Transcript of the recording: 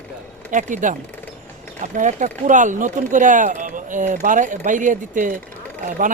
একই দাম। আপনার একটা কুড়াল নতুন করে বাইরে দিতে।